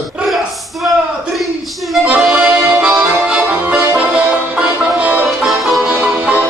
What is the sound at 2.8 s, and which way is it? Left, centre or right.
Music, centre.